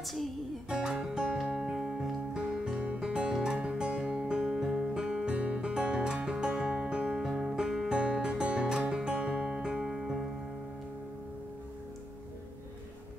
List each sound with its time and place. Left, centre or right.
0.0 s music: centre
0.7 s music: centre
2.3 s music: centre